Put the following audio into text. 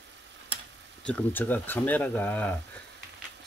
지금 제가 카메라가.